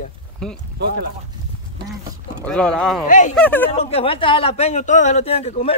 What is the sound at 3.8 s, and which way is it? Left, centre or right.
A man's voice, centre.